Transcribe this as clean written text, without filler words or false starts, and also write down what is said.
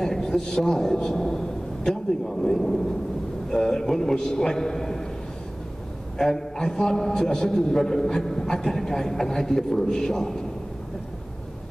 This size, dumping on me, when it was like, and I said to the director, I've got an idea for a shot.